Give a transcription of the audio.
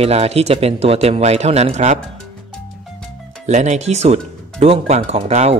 ลาที่จะเป็นตัวเต็มวัยเท่านั้นครับ และในที่สุดด้วงกว่างของเรา